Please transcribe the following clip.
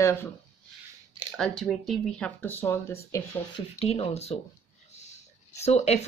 Ultimately we have to solve this f of 15 also. So f